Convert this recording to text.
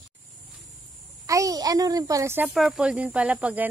Ay, ano rin pala siya, purple din pala pag.